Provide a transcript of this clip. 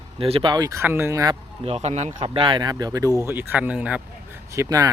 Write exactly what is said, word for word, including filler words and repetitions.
เดี๋ยวจะไปเอาอีกคันนึงนะครับ เดี๋ยวคันนั้นขับได้นะครับ เดี๋ยวไปดูอีกคันนึงนะครับ คลิปหน้า